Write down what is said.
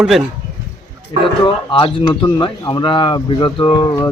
বলবেন? এটা তো আজ নতুন নয়, আমরা বিগত